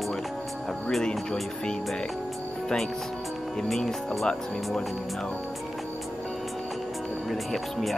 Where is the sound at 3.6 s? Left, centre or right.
Centre.